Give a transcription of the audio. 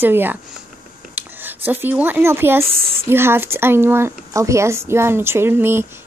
So yeah. So if you want an LPS, you have to, I mean, you want LPS, you want to trade with me,